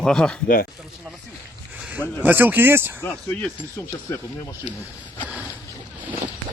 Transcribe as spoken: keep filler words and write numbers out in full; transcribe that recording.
Ага. Да. Носилки есть? Да, все есть, несем сейчас это, у меня машина.